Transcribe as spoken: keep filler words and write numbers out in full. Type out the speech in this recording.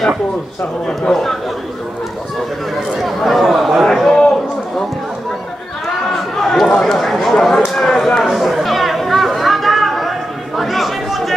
Jako.